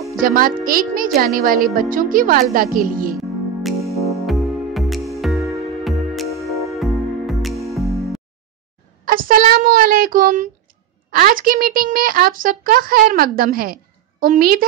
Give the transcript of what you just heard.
जमात 1 में जाने वाले बच्चों की वालदा के लिए। अस्सलामुअलैकुम। आज की मीटिंग में आप सबका खैर मकदम है। उम्मीद।